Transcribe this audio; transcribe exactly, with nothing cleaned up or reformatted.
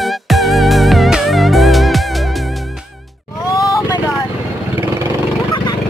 Oh my god.